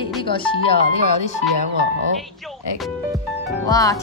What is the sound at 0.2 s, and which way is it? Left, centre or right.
Speech, centre.